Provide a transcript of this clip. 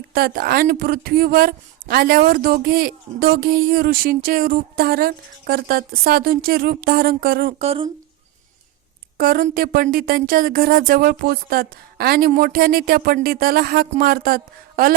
निघतात आणि पृथ्वीवर आल्यावर दोघेही ऋषींचे रूप धारण करतात. साधूंचे रूप धारण करून ते पंडितांच्या घराजवळ पोचतात आणि मोठ्याने त्या पंडिताला हाक मारतात.